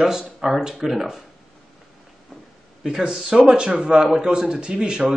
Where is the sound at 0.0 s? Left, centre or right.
Centre.